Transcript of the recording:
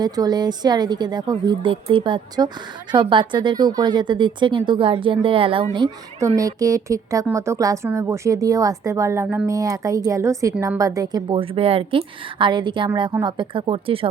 চলে এসেছি। আর এদিকে দেখো ভিড় দেখতেই পাচ্ছ, সব বাচ্চাদেরকে উপরে যেতে দিচ্ছে কিন্তু গার্জিয়ানদের অ্যালাউ নেই। তো মেয়েকে ঠিকঠাক মতো ক্লাসরুমে বসিয়ে দিয়েও আসতে পারলাম না, মেয়ে একাই গেল, সিট নাম্বার দেখে বসবে আর কি। আর এদিকে আমরা এখন অপেক্ষা করছি। সব।